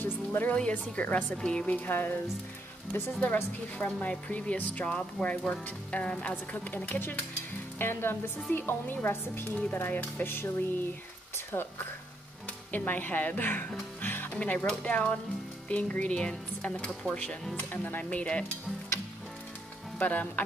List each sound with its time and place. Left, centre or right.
0.0 s music: left
0.6 s a woman's voice: centre
1.9 s speech: left
14.0 s music: left
14.4 s a woman's voice: left
17.6 s speech: left
20.0 s speech: left